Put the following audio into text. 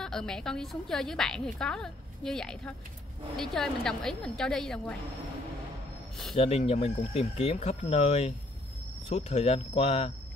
Ừ mẹ con đi xuống chơi với bạn thì có như vậy thôi. Đi chơi mình đồng ý mình cho đi đàng hoàng. Gia đình nhà mình cũng tìm kiếm khắp nơi suốt thời gian qua.